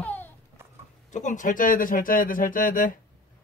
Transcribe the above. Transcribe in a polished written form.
조금 잘 짜야 돼, 잘 짜야 돼, 잘 짜야 돼.